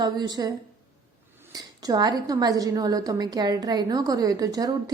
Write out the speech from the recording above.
આવ્યું છે. જો આ રીતનો બાજરીનો હલવો તમે ક્યારે ટ્રાય ન કર્યો હોય તો જરૂરથી.